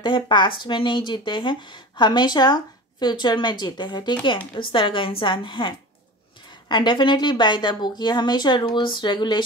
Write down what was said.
हैं, पास्ट में नहीं जीते हैं, हमेशा फ्यूचर में जीते हैं, ठीक है, उस तरह का इंसान है। And definitely by the book, ये हमेशा रूल्स रेगुलेशन।